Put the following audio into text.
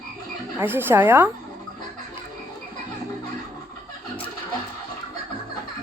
맛있어요?